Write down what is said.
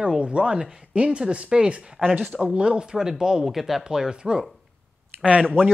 Will run into the space, and just a little threaded ball will get that player through. And when you're